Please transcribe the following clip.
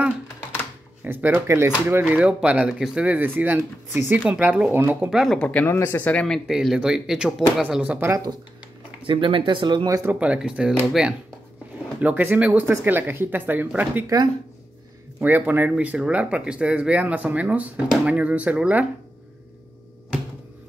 Espero que les sirva el video para que ustedes decidan si sí comprarlo o no comprarlo, porque no necesariamente les doy hecho porras a los aparatos. Simplemente se los muestro para que ustedes los vean. Lo que sí me gusta es que la cajita está bien práctica. Voy a poner mi celular para que ustedes vean más o menos el tamaño de un celular.